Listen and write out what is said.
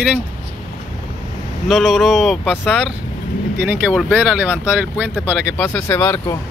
Miren, no logró pasar y tienen que volver a levantar el puente para que pase ese barco.